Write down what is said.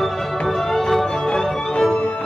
(no speech)